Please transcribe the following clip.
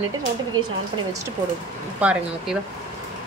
பண்ணிவிட்டு notification on பண்ணி வச்சுட்டு போடும் பாருங்கள், ஓகேவா?